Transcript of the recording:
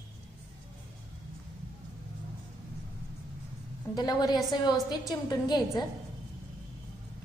आणि त्याला वरी असं व्यवस्थित चिमटून घ्यायचं.